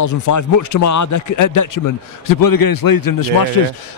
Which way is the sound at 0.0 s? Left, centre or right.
Left.